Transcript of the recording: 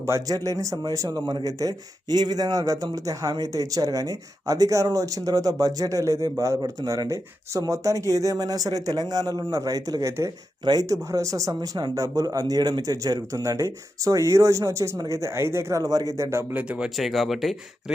Budget లేని సమావేశంలో మనకైతే ఈ విధంగా గతంలో అయితే హామీ అయితే ఇచ్చారు. కానీ అధికారంలో వచ్చిన తర్వాత బడ్జెట్ లేదే బాధపడుతున్నారండి. సో మొత్తానికి ఏదేమైనా సరే తెలంగాణలో ఉన్న రైతులకైతే రైతు భరోసా సంబంధించిన డబ్బులు అందించడం అయితే జరుగుతుందండి. సో ఈ రోజున వచ్చేసి మనకైతే 5 ఎకరాల వరకు అయితే డబ్బులు అయితే వచ్చాయి కాబట్టి.